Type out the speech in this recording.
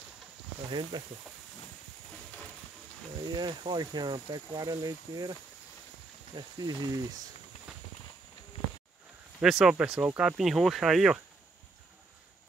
Tá vendo, pessoal? Aí é rojão, pecuária leiteira é serviço. Vê só, pessoal, o capim roxo aí, ó.